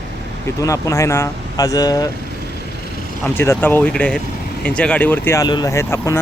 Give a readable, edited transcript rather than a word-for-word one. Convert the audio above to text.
इथून आपण आहे ना आज आमचे दत्ताभाऊ इकडे आहेत, यांच्या गाडीवरती आलेलो आहेत आपण.